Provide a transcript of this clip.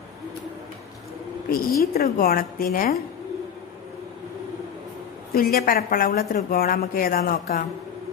ഈ ത്രികോണത്തിന് തുല്യ പരപ്പളവുള്ള ത്രികോണം നമുക്ക് ഏതാ നോക്കാം.